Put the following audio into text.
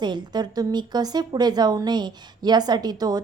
तर तुम्ही कसे पुढे जाऊ नये यासाठी तो.